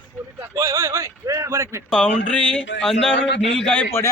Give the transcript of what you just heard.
ઓય ઓય ઓય, ઉભા એક મિનિટ. બાઉન્ડ્રી અંદર નીલગાય પડ્યા.